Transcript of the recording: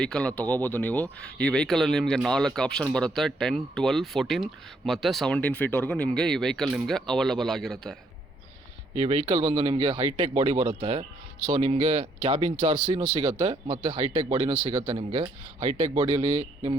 ವೆಹಿಕಲ್ನ ತೊಗೋಬೋದು ನೀವು. ಈ ವೆಹಿಕಲಲ್ಲಿ ನಿಮಗೆ ನಾಲ್ಕು ಆಪ್ಷನ್ ಬರುತ್ತೆ. 10, 12, 14 ಮತ್ತು 17 ಫೀಟ್ವರೆಗೂ ನಿಮಗೆ ಈ ವೆಹಿಕಲ್ ನಿಮಗೆ ಅವೈಲಬಲ್ ಆಗಿರುತ್ತೆ. ಈ ವೆಹಿಕಲ್ ಬಂದು ನಿಮಗೆ high tech body ಬರುತ್ತೆ. ಸೊ ನಿಮಗೆ ಕ್ಯಾಬಿನ್ ಚಾಸಿನೂ ಸಿಗುತ್ತೆ ಮತ್ತು ಹೈಟೆಕ್ ಬಾಡಿನೂ ಸಿಗುತ್ತೆ ನಿಮಗೆ. ಹೈಟೆಕ್ ಬಾಡಿಯಲ್ಲಿ ನಿಮ್ಗೆ.